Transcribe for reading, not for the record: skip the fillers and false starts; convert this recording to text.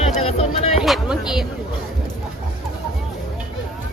เผ็ดเมื่อกี้